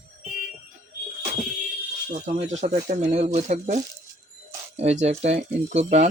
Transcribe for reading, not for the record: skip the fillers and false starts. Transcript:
প্রথমে এটার সাথে একটা ম্যানুয়াল বই থাকবে, এই যে একটা ইনকো ব্র্যান্ড।